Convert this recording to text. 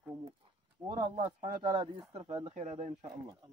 وراه الله سبحانه وتعالى غادي يستر في هذا الخير هذا ان شاء الله.